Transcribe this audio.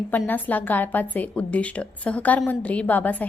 50 लाख गाळपाचे उद्दिष्ट. सहकार मंत्री बाबासाहेब.